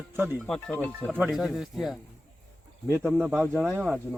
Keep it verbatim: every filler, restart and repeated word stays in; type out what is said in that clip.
છ દિવસ. પાંચ છ દિવસ. અઠવાડિયું. છ દિવસ થયા. મેં તમને ભાવ જણાવ્યો આજનો.